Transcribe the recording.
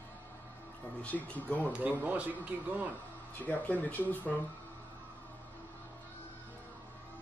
I mean, she can keep going, bro. Keep going. She can keep going. She got plenty to choose from.